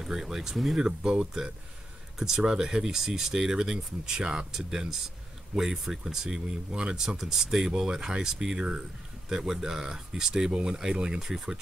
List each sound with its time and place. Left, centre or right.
0.0 s speech: centre